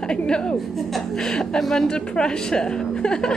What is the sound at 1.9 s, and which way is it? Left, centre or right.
A woman's voice, left.